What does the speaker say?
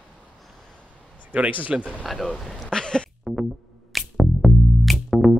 Det var da ikke så slemt. Nej, det var okay.